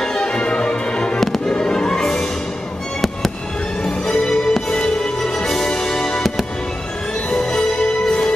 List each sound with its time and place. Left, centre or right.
0.0 s music: centre
1.5 s fireworks: centre
3.8 s music: centre